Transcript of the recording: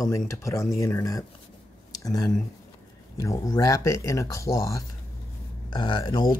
Filming to put on the internet, and then, you know, wrap it in a cloth, an old